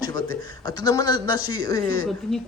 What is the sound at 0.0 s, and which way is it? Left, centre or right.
A man's voice, centre.